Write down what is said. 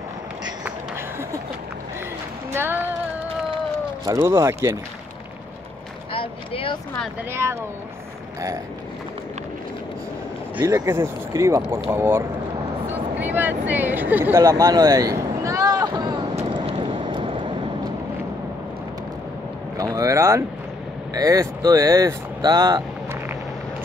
No. Saludos a quienes. A videos madreados. Dile que se suscriban, por favor. Suscríbanse. Quita la mano de ahí. No. Como verán, esto está.